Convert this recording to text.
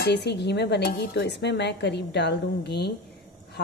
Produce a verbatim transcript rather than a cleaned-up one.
देसी घी में बनेगी, तो इसमें मैं करीब डाल दूंगी।